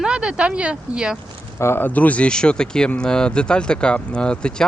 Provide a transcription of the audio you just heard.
Надо, там я є. Друзі, ще такі деталь така. Тетяна.